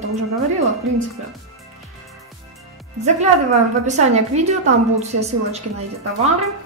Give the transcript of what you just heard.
Это уже говорила, в принципе. Заглядываем в описание к видео, там будут все ссылочки на эти товары.